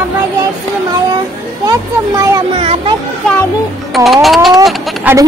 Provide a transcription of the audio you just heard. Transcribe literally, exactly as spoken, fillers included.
Apa sih malah ya cuma apa tadi? Oh, ada.